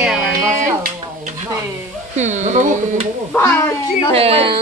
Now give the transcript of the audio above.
Sí. No me busques, por favor.